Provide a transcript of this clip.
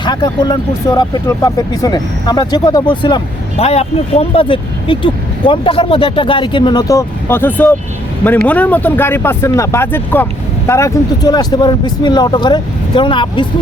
ঢাকা কল্যাণপুর চৌরা petrol পাম্পের পিছনে। আমরা যে কথা বলছিলাম ভাই, আপনি কম বাজেট, একটু কম টাকার মধ্যে একটা গাড়ি কিনবেন, অথচ মানে মনের মতন গাড়ি পাচ্ছেন না, বাজেট কম, তারা কিন্তু চলে আসতে পারেন বিসমিল্লাহ অটো করে। কেননা।